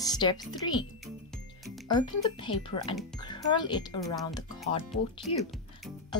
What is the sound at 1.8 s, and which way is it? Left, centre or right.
Speech, centre.